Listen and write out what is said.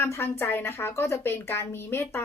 ทางใจนะคะ ก็จะเป็นการมีเมตตา